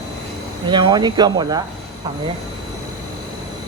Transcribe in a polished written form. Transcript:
ยังว่านี่เกลือหมดแล้วถังนี้